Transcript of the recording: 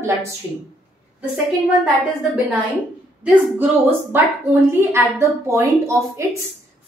Bloodstream. The second one, that is the benign. This grows but only at the point of its